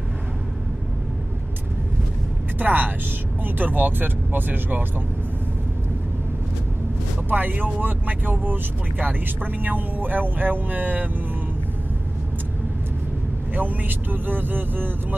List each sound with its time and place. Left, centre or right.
2.6 s speech: right
7.2 s speech: right
13.6 s speech: right